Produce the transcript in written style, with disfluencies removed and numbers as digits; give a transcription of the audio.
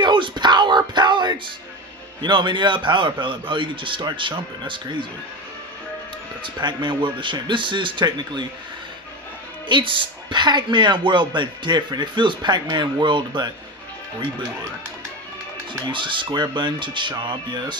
Those power pellets! You know, I mean, yeah, power pellet, bro. You can just start chumping. That's crazy. That's Pac-Man World the Shame. This is technically, it's Pac-Man World, but different. It feels Pac-Man World, but rebooted. So use the square button to chomp, yes.